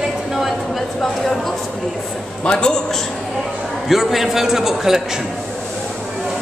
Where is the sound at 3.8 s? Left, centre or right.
Centre.